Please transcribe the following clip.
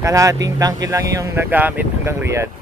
Kalahating tangke lang yung nagamit hanggang Riyadh.